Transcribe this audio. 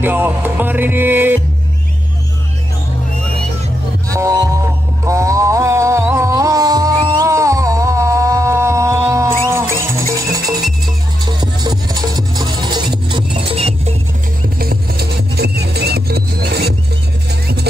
Merini.